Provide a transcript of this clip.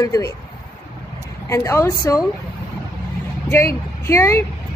Do it. And also, there here.